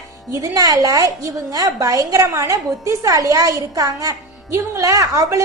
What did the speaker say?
இதனால இவங்க பயங்கரமான புத்திசாலியா இருக்காங்க. இவங்கள அவ்வளவு